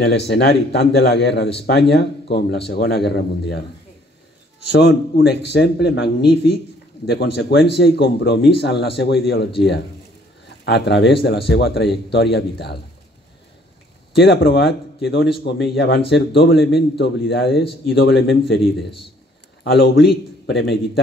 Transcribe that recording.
L'escenari tant de la Guerra d'Espanya com la Segona Guerra Mundial. Són un exemple magnífic de conseqüència i compromís amb la seva ideologia, a través de la seva trajectòria vital. Queda provat que dones com ella van ser doblement oblidades i doblement ferides. A l'oblit premeditat.